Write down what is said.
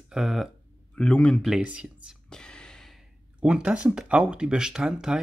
Lungenbläschens. Und das sind auch die Bestandteile.